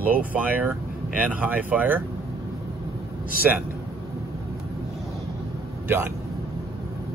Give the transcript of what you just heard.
Low fire and high fire. Send. Done.